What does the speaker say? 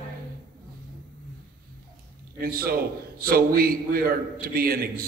And so we are to be an